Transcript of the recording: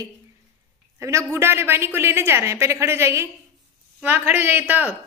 अभी ना गुडा वाले बहनी को लेने जा रहे हैं, पहले खड़े हो जाइए, वहाँ खड़े हो जाइए तब।